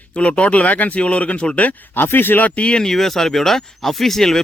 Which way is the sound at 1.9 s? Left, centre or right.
Left.